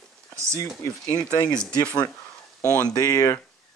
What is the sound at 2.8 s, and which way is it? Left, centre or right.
Speech, left.